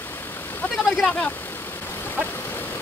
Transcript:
I think I better get out now.